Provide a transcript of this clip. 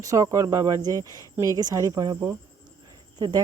শখ ওর বাবার যে মেয়েকে শাড়ি পরাবো। তো।